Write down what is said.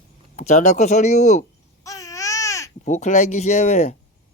ચાડકો છોડ્યું, ભૂખ લાગી છે હવે.